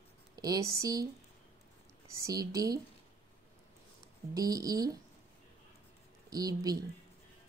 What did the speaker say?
AC, CD, DE, EB.